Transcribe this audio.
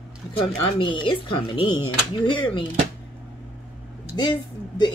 I mean, it's coming in. You hear me? The